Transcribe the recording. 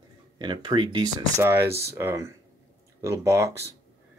In a pretty decent size little box.